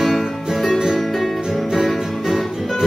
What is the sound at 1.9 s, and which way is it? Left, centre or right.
Music, centre.